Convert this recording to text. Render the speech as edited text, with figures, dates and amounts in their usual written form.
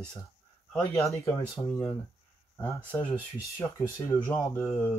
Ça. Regardez comme elles sont mignonnes. Hein, ça, je suis sûr que c'est le genre de.